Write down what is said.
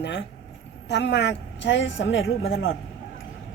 นะ ทำมาใช้สำเร็จรูปมาตลอด